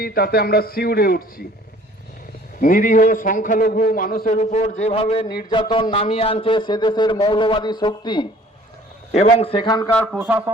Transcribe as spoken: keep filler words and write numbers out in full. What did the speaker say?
তাতে আমরা শিউরে উঠছি। নিরীহ সংখ্যালঘু মানুষের উপর যেভাবে নির্যাতন নামিয়ে আনছে সেদেশের মৌলবাদী শক্তি এবং সেখানকার প্রশাসন।